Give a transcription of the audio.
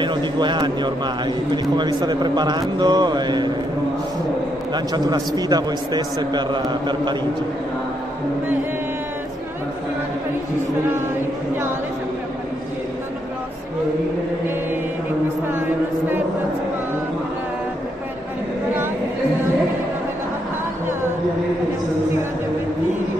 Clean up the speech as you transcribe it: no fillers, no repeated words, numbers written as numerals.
Meno di 2 anni ormai, quindi come vi state preparando e lanciate una sfida voi stesse per Parigi? Beh, sicuramente prima di Parigi ci sarà il Mondiale, sempre a Parigi, l'anno prossimo, e questa è uno step, insomma, per poi arrivare preparati. Sarà una bella battaglia, abbiamo tutti grandi obiettivi.